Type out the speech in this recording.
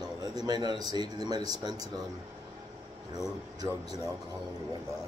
All that. They might not have saved it. They might have spent it on, you know, drugs and alcohol or whatnot.